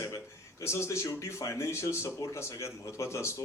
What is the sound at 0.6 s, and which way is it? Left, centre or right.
Speech, left.